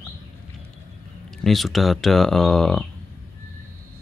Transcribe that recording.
Ini sudah ada.